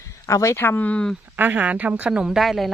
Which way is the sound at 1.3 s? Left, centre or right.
Right.